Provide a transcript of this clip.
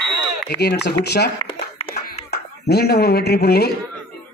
Again it's a good shot. மீண்டும் ஒரு வெற்றி புள்ளி.